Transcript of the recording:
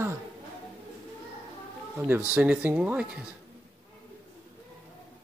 I've never seen anything like it.